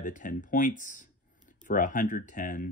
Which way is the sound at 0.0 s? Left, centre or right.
Left.